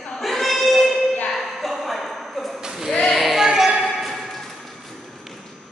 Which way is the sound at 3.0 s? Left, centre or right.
Centre.